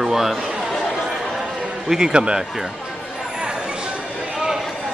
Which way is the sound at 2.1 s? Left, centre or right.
Right.